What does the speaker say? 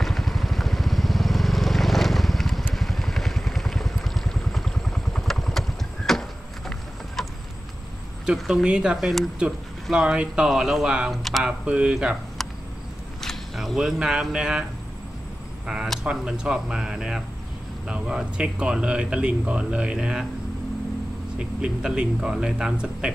จุดตรงนี้จะเป็นจุดรอยต่อระหว่างป่าปือกับ เวิ้งน้ำนะฮะ ปลาช่อนมันชอบมานะครับ เราก็เช็คก่อนเลยตะลิ่งก่อนเลยนะฮะ เช็คริมตะลิ่งก่อนเลยตามสเต็ป